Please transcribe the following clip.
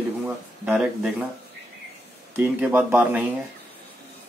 लिखूंगा डायरेक्ट, देखना 3 के बाद बार नहीं है।